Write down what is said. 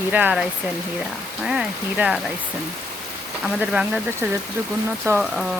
হীরা আড়াইছেন, হীরা, হ্যাঁ হীরা আড়াইছেন। আমাদের বাংলাদেশে যতটুকু উন্নত।